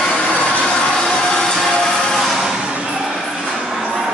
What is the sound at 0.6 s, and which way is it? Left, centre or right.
Music, centre.